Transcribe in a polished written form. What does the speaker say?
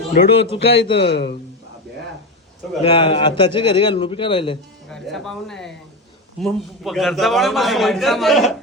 डोडो, तू काय इथं आताच्या घरी घालून उभी काय राहिले? घरचा पाहुणा आहे. मग घरचा पाहुणा मग सोय कर.